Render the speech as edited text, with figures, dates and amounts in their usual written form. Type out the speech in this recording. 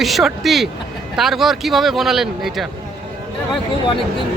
65। তারপর কিভাবে বানালেন এটা? ভাই খুব অনেকদিন।